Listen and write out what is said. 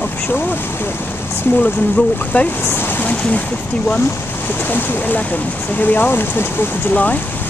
Offshore, smaller than Rorke boats, 1951 to 2011. So here we are on the 24th of July.